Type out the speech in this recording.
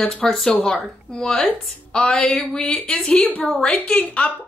Next part's so hard. What? Is he breaking up